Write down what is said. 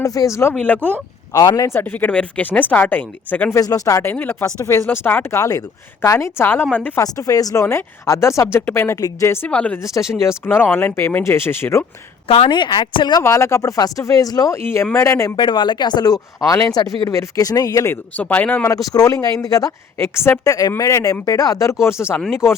ఫేజ్లో వీళ్ళకు online certificate వెరిఫికేషనే start అయింది. సెకండ్ ఫేజ్లో స్టార్ట్ అయింది, వీళ్ళకి ఫస్ట్ ఫేజ్లో స్టార్ట్ కాలేదు. కానీ చాలామంది ఫస్ట్ ఫేజ్లోనే అదర్ సబ్జెక్ట్ పైన క్లిక్ చేసి వాళ్ళు రిజిస్ట్రేషన్ చేసుకున్నారు, ఆన్లైన్ పేమెంట్ చేసేసారు. కానీ యాక్చువల్గా వాళ్ళకి అప్పుడు ఫస్ట్ ఫేజ్లో ఈ MEd and MPEd వాళ్ళకి అసలు ఆన్లైన్ సర్టిఫికేట్ వెరిఫికేషనే ఇవ్వలేదు. సో పైన మనకు స్క్రోలింగ్ అయింది కదా, except MEd and MPEd other courses అన్ని.